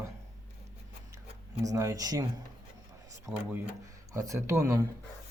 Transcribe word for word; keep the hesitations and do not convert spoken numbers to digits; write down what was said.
Не знаю чим. Спробую ацетоном.